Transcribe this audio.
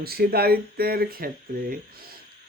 অংশীদারিত্বের ক্ষেত্রে।